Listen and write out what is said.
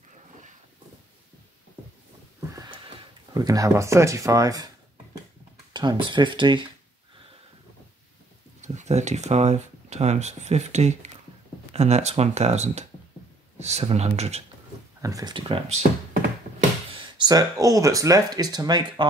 We're going to have our 35 times 50. So 35 times 50, and that's 1,750 grams. So all that's left is to make our